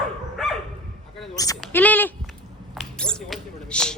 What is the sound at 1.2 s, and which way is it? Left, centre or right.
Bleat, centre.